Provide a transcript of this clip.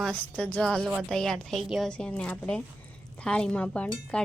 મસ્ત જો હલવો તૈયાર થઈ ગયો છે અને આપણે થાળીમાં પણ કાઢી.